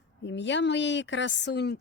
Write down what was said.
Ім'я моєї красуньки.